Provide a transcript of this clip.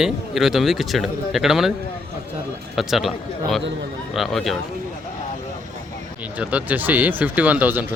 29కి ఇచ్చాడు. ఎక్కడ మనది? పచ్చర్ల. Okay okay. ఈ జత వచ్చేసి 51,000.